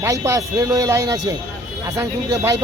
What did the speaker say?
Bypass railway line আছে, আসানসোলকে bypass.